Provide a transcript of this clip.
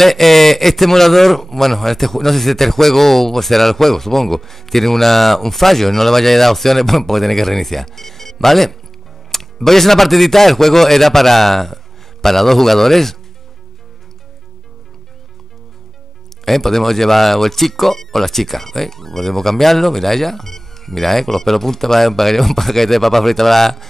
Este emulador, bueno, no sé si este es el juego o será el juego, supongo. Tiene un fallo, no le vaya a dar opciones porque tiene que reiniciar, ¿vale? Voy a hacer una partidita, el juego era para dos jugadores. Podemos llevar o el chico o la chica, ¿eh? Podemos cambiarlo, mira ella. Mira, con los pelos punta para un paquete de papas fritas.